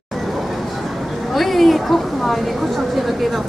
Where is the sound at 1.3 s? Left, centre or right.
Centre.